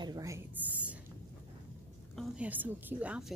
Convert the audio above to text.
Rights. Oh, they have some cute outfits.